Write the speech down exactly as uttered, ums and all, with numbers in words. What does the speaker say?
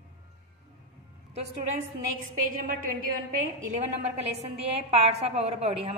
तो students, next page number twenty one पे eleven number का लेसन दिया है, parts of our body.